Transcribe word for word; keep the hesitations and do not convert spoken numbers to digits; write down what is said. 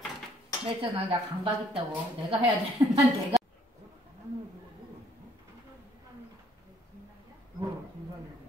그랬잖아, 나 강박 있다고. 내가 해야 되는 난 내가. 어, 진상이지.